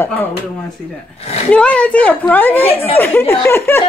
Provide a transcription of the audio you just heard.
Oh, we don't want to see that. You don't want to see your privates? No, we don't.